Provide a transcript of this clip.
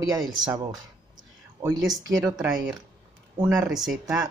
Del sabor. Hoy les quiero traer una receta.